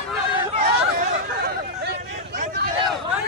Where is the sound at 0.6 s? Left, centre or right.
Right.